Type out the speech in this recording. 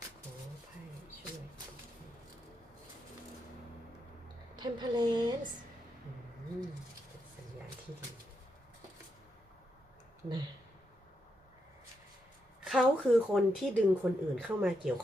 ขอไพ่ช่วย Temperance เป็นสัญญาณที่ดี นะ เขาคือคนที่ดึงคนอื่นเข้ามาเกี่ยว